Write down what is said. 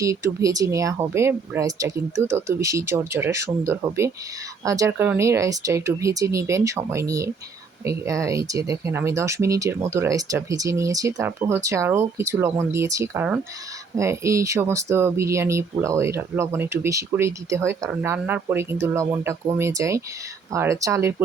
একটু ভেজে নেওয়া হবে রাইসটা কিন্তু তত বেশি ঝরঝরে সুন্দর হবে, যার কারণে রাইসটা একটু ভেজে নেবেন সময় নিয়ে। এই যে দেখেন আমি 10 মিনিটের মতো রাইসটা ভেজে নিয়েছি। তারপর হচ্ছে আরও কিছু লবণ দিয়েছি, কারণ এই সমস্ত বিরিয়ানি পোলাও এর লবণ একটু বেশি করেই দিতে হয়, কারণ রান্নার পরে কিন্তু লবণটা কমে যায়। আর চালের